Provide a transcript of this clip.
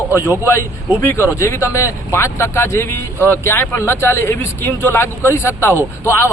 જોગવાઈ ઊભી કરો. જેવી તમે 5% જેવી ક્યાંય પણ ન ચાલે એવી સ્કીમ જો લાગુ કરી શકતા હો તો આ.